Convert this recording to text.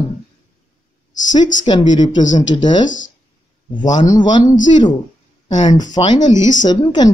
6 can be represented as 1 1 0, and finally 7 can